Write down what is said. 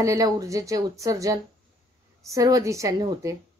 झालेल्या ऊर्जेचे उत्सर्जन सर्व दिशांनी होते.